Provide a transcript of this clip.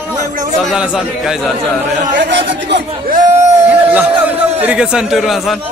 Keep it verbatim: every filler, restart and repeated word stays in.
सबजना छन् गाइजहरू चाहिँ यहाँ। ल इरिगेसन टुरमा छन्।